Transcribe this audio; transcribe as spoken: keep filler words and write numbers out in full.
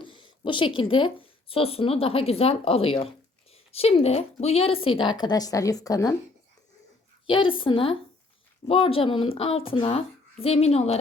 Bu şekilde sosunu daha güzel alıyor. Şimdi bu yarısıydı arkadaşlar yufkanın. Yarısını borcamımın altına zemin olarak.